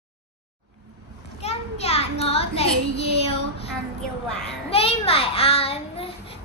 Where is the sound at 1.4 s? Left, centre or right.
Centre.